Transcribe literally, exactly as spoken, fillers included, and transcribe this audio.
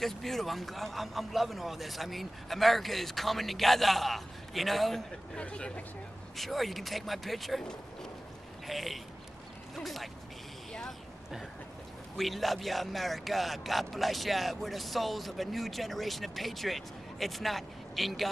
It's beautiful. I'm, I'm, I'm loving all this. I mean, America is coming together, you know? Can I take your picture? Sure, you can take my picture. Hey, looks like me. Yep. We love you, America. God bless you. We're the souls of a new generation of patriots. It's not in God.